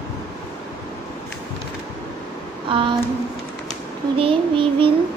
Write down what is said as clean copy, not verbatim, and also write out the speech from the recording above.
Today we will